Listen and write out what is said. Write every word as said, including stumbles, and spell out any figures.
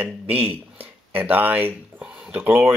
Me, and I the glory.